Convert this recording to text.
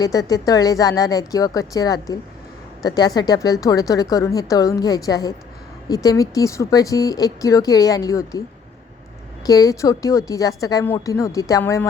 तर ते तळले जाणार नाहीत किंवा कच्चे राहतील. तर त्यासाठी आपल्याला थोडे थोडे करून हे तळून घ्यायचे आहेत. इथे मी 30 रुपयाची 1 किलो केळी आणली होती. केळी छोटी होती, जास्त काय मोठी नव्हती, त्यामुळे.